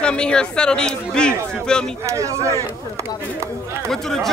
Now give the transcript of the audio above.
Come in here and settle these beefs, you feel me? Went through the